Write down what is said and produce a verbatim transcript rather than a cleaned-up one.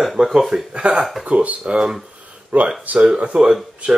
My coffee, of course. Um, right, so I thought I'd share.